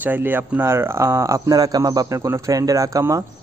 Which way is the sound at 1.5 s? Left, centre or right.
Right.